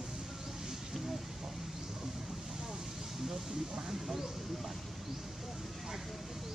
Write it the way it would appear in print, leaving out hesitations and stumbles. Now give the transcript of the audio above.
បាន។